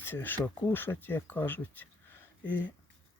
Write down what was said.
Що кушать, як кажуть. І.